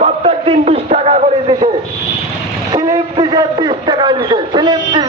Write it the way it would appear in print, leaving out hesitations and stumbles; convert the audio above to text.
প্রত্যেক দিন 20 টাকা করে দিছে, স্লিপ দিছে 20 টাকা দিছে, স্লিপ দিছে।